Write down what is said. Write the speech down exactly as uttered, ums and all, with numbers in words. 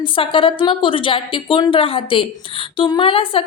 सकारात्मक ऊर्जा टिकून राहते. तुम्हाला.